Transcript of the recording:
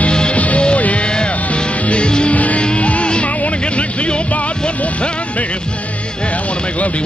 Oh, yeah. I want to get next to your body one more time, babe. Yeah, I want to make love to you.